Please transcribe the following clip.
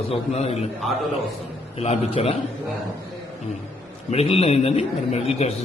వస్తుందా? ఆటోలో వస్తుంది. ఇలా ఆపించారా? మెడికల్ అయిందండి మరి మెడికల్.